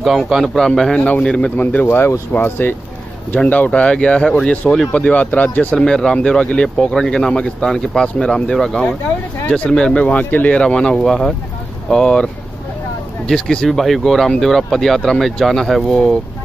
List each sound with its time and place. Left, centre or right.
0.2 s speech: centre
1.9 s speech: left; by 12.3 s centre
13.3 s speech: centre